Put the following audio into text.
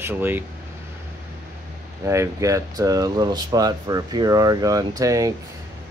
I've got a little spot for a pure argon tank.